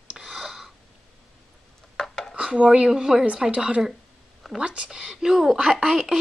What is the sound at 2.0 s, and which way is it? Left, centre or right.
Dishes, centre.